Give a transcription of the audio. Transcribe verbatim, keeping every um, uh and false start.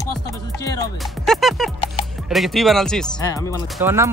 এটা কি তুই বানালছিস? হ্যাঁ, আমি বানাচ্ছি। তোমার নাম?